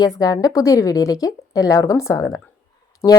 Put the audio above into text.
S ഗാർഡന്റെ പുതിയൊരു വീഡിയോയിലേക്ക് എല്ലാവർക്കും സ്വാഗതം. ഞാൻ